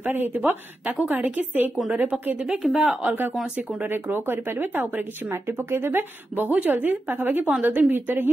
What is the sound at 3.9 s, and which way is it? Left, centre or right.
Speech, right.